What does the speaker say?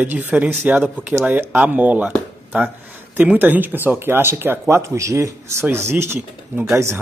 É diferenciada porque ela é amola, tá? Tem muita gente, pessoal, que acha que a 4G só existe no gás.